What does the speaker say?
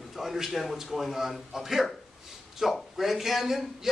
to understand what's going on up here. So, Grand Canyon,